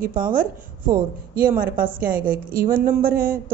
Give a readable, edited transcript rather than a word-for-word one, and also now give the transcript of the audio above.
की पावर 4। ये हमारे पास क्या आएगा, एक इवन नंबर है। तो।